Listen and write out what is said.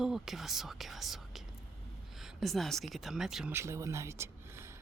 Високі, високі, високі. Не знаю, скільки там метрів, можливо, навіть.